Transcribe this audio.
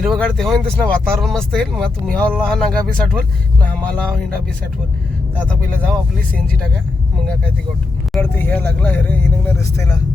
हिरवगार ते होईन तसं वातावरण मस्त येईल. मग तुम्ही लहान नागा बी साठवल ना आम्हाला हिंडा बी साठवल. तर आता पहिलं जाऊ आपली CNG टाका, मग काय ते गोट ते ह्या लागला हे रे इनंग रस्त्याला.